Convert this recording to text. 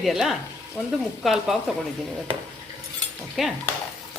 ಇದೆಯಲ್ಲ, ಒಂದು ಮುಕ್ಕಾಲು ಪಾವು ತೊಗೊಂಡಿದ್ದೀನಿ ಇವತ್ತು. ಓಕೆ.